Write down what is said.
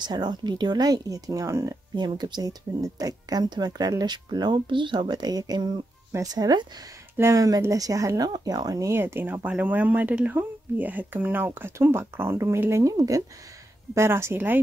በሰራሁት ቪዲዮ ላይ የትኛውን የምግብ ዘይት ብንጠቀም ትመክሪያለሽ ብለው ብዙ ሰው በጠየቀኝ መሰረት ለመመለስ ያህል ነው። ያው እኔ የጤና ባለሙያም አይደለሁም፣ የሕክምና እውቀቱም background ኡም የለኝም። ግን በራሴ ላይ